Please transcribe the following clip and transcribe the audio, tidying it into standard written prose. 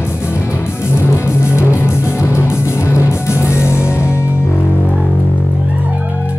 (no speech)